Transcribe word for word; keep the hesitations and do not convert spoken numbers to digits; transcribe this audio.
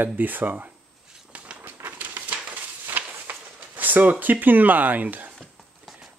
Before. So keep in mind,